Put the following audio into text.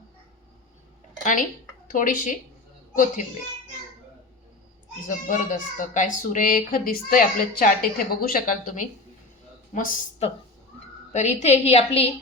आणि थोडीशी कोथिंबीर. जबरदस्त काय सुरेख दिसतंय आपलं चाट, इथे बघू शकाल तुम्ही, मस्त. तर इथे ही आपली.